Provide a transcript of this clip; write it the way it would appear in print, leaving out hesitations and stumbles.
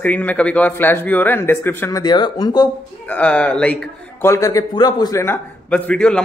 Screen में कभी कभार फ्लैश भी हो रहा है, डिस्क्रिप्शन में दिया हुआ है, उनको लाइक कॉल करके पूरा पूछ लेना। बस वीडियो।